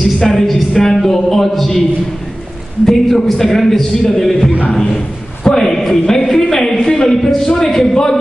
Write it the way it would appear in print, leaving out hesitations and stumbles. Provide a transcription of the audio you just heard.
Si sta registrando oggi dentro questa grande sfida delle primarie? Qual è il clima? Il clima è il clima di persone che vogliono